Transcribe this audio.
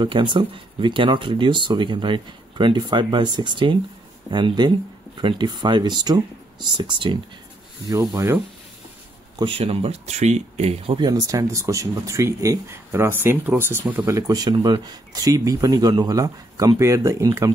Cancel, we cannot reduce, so we can write 25 by 16 and then 25 is to 16. यो भयो question number 3A. Hope you understand this question number 3A. Raw same प्रोसेसमा तपाईले question number 3B पनि गर्नुहोला। Compare the income.